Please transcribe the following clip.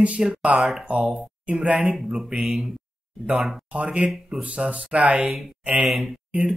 Essential part of embryonic development. Don't forget to subscribe and hit